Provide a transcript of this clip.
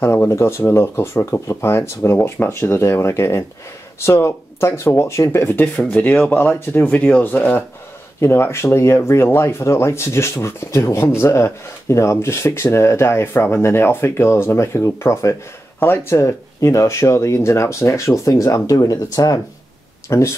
And I'm going to go to my local for a couple of pints. I'm going to watch Match of the Day when I get in. So, thanks for watching. Bit of a different video, but I like to do videos that are, you know, actually real life. I don't like to just do ones that are, you know, I'm just fixing a diaphragm and then off it goes and I make a good profit. I like to, you know, show the ins and outs and the actual things that I'm doing at the time. And this